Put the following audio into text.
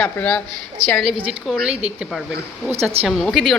আপনারা চ্যানেলে ভিজিট করলেই দেখতে পারবেন। ও চাচ্ছি আম্মু, ওকে দিও।